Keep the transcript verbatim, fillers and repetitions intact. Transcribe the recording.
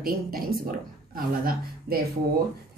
Times வரும். அவ்வளோதான். Therefore.